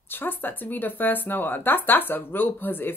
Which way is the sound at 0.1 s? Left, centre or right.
Left.